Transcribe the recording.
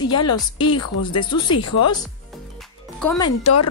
Y a los hijos de sus hijos, comentó.